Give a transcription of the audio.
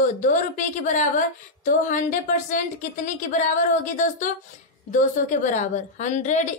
2 रुपये के बराबर, तो 100% कितने के बराबर होगी दोस्तों? 200 के बराबर। 100।